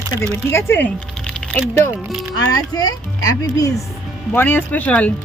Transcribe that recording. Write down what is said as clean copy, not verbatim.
একটা দেবে, ঠিক আছে? একদম। আর আছে অ্যাপি ফিজ বনিয়া স্পেশাল।